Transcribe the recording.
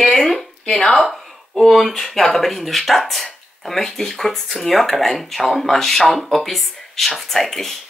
Genau. Und ja, da bin ich in der Stadt. Da möchte ich kurz zu New York reinschauen. Mal schauen, ob ich es schaffe zeitlich.